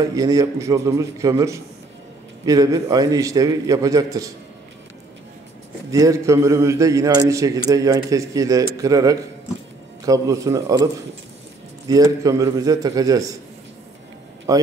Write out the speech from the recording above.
Yeni yapmış olduğumuz kömür birebir aynı işlevi yapacaktır. Diğer kömürümüzde yine aynı şekilde yan keskiyle kırarak kablosunu alıp diğer kömürümüze takacağız.